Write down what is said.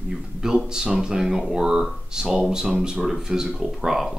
You've built something or solved some sort of physical problem.